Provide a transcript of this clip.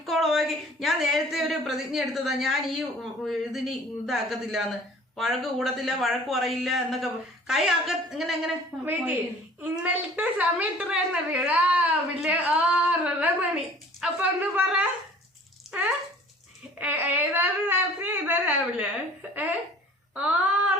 കോളമാക്കി. ഞാൻ നേരത്തെ ഒരു പ്രതിജ്ഞ എടുത്തതാ, ഞാൻ ഈ ഇതിന് ഇതാക്കത്തില്ല എന്ന്, വഴക്ക് കൂടത്തില്ല, വഴക്ക് പറയില്ല എന്നൊക്കെ. കൈ ആക്ക ഇങ്ങനെ ഇങ്ങനെ. വെയിറ്റ്, ഇന്നലത്തെ സമയം എത്രയാണെന്നറിയോ? രാവിലെ 6:30 മണി. അപ്പൊ ഒന്ന് പറ, ഏ? ഏതാണ് രാത്രി, ഏതാ രാവിലെ? 6.